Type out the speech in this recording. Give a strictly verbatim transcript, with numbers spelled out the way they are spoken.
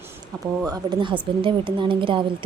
അപ്പോൾ അവിടുന്ന് ഹസ്ബൻഡിന്റെ വീട്ടിൽ നിന്നാണെങ്കിൽ രാവിലത്തെ.